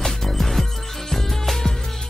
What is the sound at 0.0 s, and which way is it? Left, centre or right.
Music, centre.